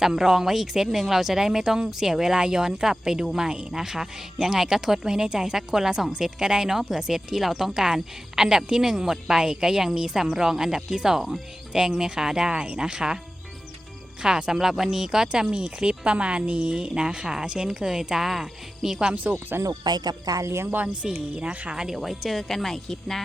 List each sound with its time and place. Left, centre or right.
0.0 s speech: centre
14.2 s speech: centre
19.1 s speech: right
21.2 s speech: right
21.7 s speech: centre
21.9 s speech: centre